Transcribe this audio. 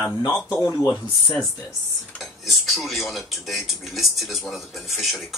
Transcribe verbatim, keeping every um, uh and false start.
I'm not the only one who says this. Is truly honored today to be listed as one of the beneficiary.